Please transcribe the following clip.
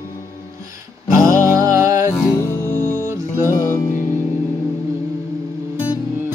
I do love you.